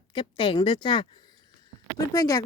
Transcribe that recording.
เก็บแตงเด้อจ้า เพื่อนๆอยาก